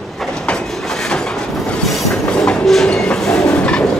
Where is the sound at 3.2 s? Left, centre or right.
Centre.